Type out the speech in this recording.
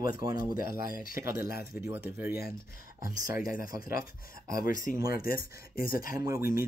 What's going on with the Alaya? Check out the last video at the very end. I'm sorry guys, I fucked it up. We're seeing more of this. Is a time where we meet.